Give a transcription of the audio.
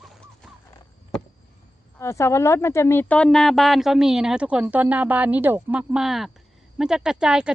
สวรสมันจะมีต้นหน้าบ้านก็มีนะคะทุกคนต้นหน้าบ้านนี่ดกมากๆ มันจะกระจายกระ